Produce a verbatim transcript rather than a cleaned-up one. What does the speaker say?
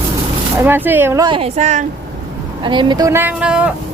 ไปมาซื้อเอ็มร้อยให้สร้าง อันนี้มีตู้นั่งแล้ว